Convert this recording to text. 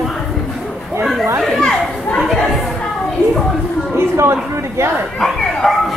Yeah, he wants it. He's going through to get it.